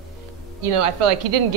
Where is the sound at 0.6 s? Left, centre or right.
Right.